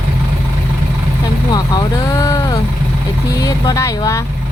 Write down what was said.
แคมหัวเขาเด้อไอทีดบ่ได้วะ